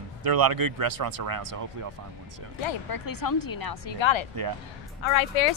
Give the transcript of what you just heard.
There are a lot of good restaurants around, so hopefully I'll find one soon. Yeah, Berkeley's home to you now, so you got it. Yeah. All right, Bears.